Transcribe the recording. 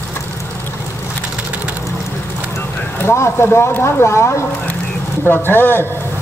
ราษฎรทั้งหลาย ประเทศ